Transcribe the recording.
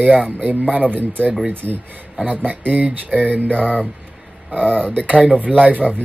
I am a man of integrity, and at my age and the kind of life I've